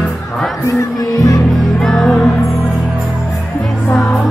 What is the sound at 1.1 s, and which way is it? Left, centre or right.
Music, left.